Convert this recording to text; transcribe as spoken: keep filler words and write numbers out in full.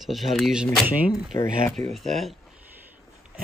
Tells you how to use the machine. Very happy with that.